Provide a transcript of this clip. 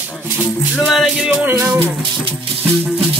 Lubana jiri yong lawo.